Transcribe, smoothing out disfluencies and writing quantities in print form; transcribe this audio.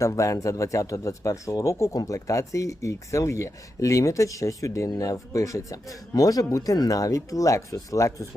Venza 2021 року комплектації XLE. Limited ще сюди не впишеться. Може бути навіть Lexus. Lexus.